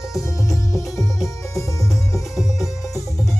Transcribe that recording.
(no speech)